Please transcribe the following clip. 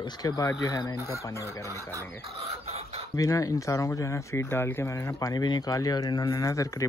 उसके बाद जो है ना इनका पानी वगैरह निकालेंगे। अभी ना इन सारों को जो है ना फीड डाल के मैंने ना पानी भी निकाल लिया और इन्होंने ना तकरीबन।